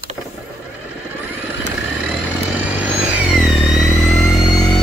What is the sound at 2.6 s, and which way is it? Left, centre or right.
Vehicle, centre.